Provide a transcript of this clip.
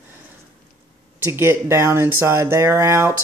to get down inside there out.